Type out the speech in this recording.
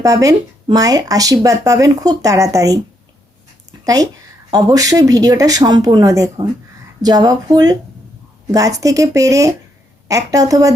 পাবেন, মায়ের আশীর্বাদ পাবেন খুব তাড়াতাড়ি। তাই অবশ্যই ভিডিওটা সম্পূর্ণ দেখুন। জবা ফুল গাছ থেকে পেরে একটা অথবা